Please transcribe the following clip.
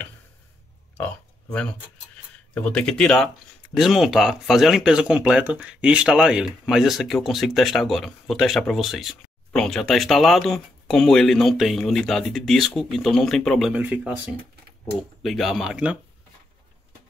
Ó, tá vendo? Eu vou ter que tirar, desmontar, fazer a limpeza completa e instalar ele. Mas esse aqui eu consigo testar agora. Vou testar para vocês. Pronto, já está instalado. Como ele não tem unidade de disco, então não tem problema ele ficar assim. Vou ligar a máquina.